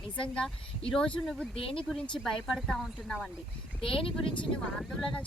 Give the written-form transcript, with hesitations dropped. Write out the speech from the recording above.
నిజంగా ఈరోజు నువ్వు దేని గురించి భయపడతా ఉంటున్నావండి? దేని గురించి నువ్వు ఆందోళన?